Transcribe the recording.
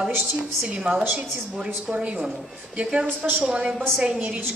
В селі Малашівці Зборівського району, яке розташоване в басейні річки.